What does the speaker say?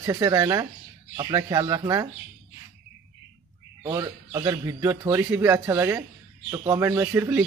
अच्छे से रहना, अपना ख्याल रखना। और अगर वीडियो थोड़ी सी भी अच्छा लगे तो कमेंट में सिर्फ लिख।